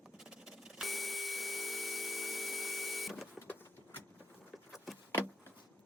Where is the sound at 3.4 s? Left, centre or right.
Left.